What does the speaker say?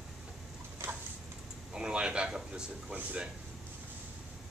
I'm going to line it back up and just hit coincident.